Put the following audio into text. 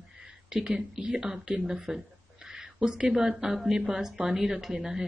ठीक है, ये आपके नफल। उसके बाद आपने पास पानी रख लेना है।